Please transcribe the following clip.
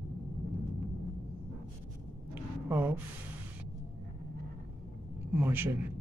Of motion.